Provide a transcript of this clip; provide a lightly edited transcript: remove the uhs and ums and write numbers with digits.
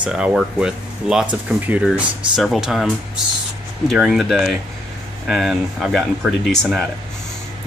I work with lots of computers several times during the day, and I've gotten pretty decent at it.